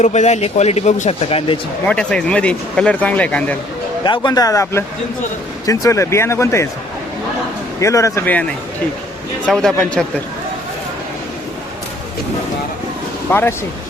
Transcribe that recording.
रुपये झाले. क्वालिटी बघू शकता कांद्याची, मोठ्या साईजमध्ये, कलर चांगला आहे कांद्याला. गाव कोणतं दादा आपलं? चिंचोलं. बियाणं कोणतं आहे याचं? येलोराचं बियाणं आहे. ठीक. 1475. 1200.